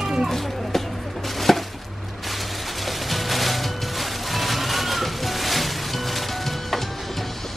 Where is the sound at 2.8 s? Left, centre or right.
Centre.